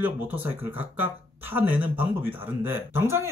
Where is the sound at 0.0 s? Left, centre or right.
Centre.